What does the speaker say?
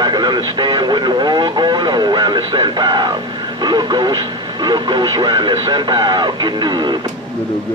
I can understand what in the world going on around the sand pile. Little ghost round the sand pile getting up. Little.